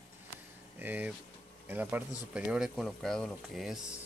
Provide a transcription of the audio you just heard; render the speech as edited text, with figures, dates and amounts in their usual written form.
En la parte superior he colocado lo que es